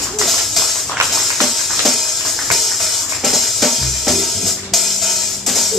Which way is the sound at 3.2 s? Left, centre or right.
Centre.